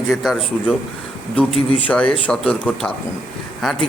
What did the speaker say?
জেতার সুযোগ, দুটি বিষয়ে সতর্ক থাকুন। হ্যাঁ, ঠিক।